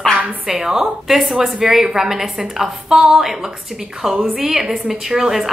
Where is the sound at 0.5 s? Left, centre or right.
Centre.